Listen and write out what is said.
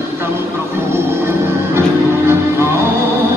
Tan profundo.